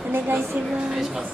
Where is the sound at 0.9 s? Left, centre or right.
Centre.